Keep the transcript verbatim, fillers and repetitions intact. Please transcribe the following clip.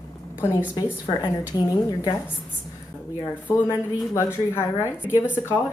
Plenty of space for entertaining your guests. We are full amenity luxury high-rise. Give us a call.